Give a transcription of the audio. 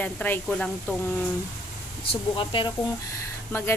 Try ko lang tong subukan. Pero kung maganda